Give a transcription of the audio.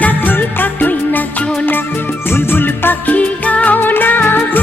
তাথই তাথই নাচো না, বুলবুল পাখি গাও না।